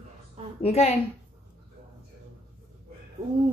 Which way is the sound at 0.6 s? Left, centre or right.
Left.